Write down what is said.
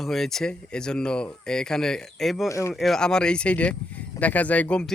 হয়েছে, এজন্য এখানে এবং আমার এই সাইডে দেখা যায় গোমতী।